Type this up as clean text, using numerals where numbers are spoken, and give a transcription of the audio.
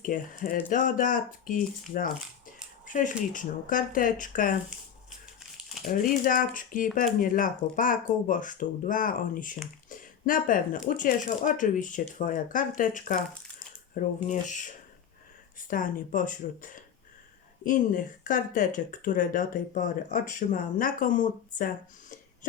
Dodatki za prześliczną karteczkę, lizaczki, pewnie dla chłopaków, bo sztuk dwa, oni się na pewno ucieszą. Oczywiście Twoja karteczka również stanie pośród innych karteczek, które do tej pory otrzymałam na komódce.